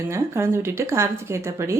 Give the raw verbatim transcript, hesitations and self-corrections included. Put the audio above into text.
கலந்து விட்டுட்டு காரத்துக்கு ஏற்றபடி.